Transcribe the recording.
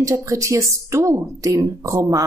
Interpretierst du den Roman?